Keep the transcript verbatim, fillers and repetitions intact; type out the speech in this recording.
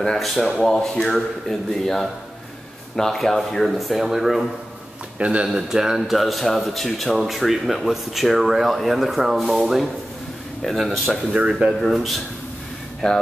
An accent wall here in the uh, knockout here in the family room. And then the den does have the two-tone treatment with the chair rail and the crown molding. And then the secondary bedrooms have